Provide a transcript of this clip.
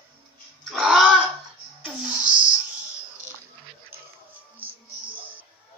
Ah!